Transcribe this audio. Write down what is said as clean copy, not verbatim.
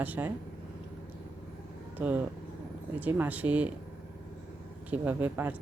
বাসায়। তো এই যে মাসি কীভাবে।